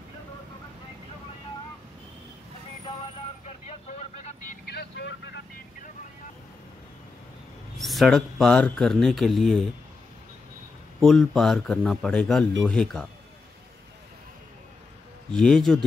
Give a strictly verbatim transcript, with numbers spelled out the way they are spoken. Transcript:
सड़क पार करने के लिए पुल पार करना पड़ेगा लोहे का। ये जो।